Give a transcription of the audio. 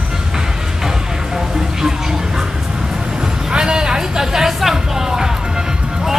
按呢啦，你在遮散步啦。